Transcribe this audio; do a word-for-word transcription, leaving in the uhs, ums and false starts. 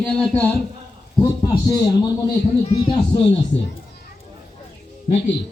এলাকার খুব পাশে আমার মনে হয় এখানে দুইটা আশ্রয়ন আছে নাকি?